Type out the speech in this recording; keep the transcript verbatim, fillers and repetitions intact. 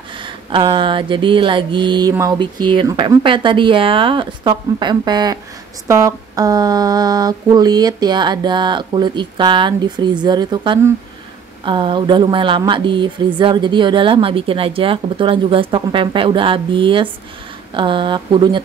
Uh, jadi lagi mau bikin empek-empek tadi ya, stok empek-empek, stok uh, kulit ya, ada kulit ikan di freezer itu kan uh, udah lumayan lama di freezer, jadi ya udahlah mau bikin aja. Kebetulan juga stok empek-empek udah habis, uh, kudu.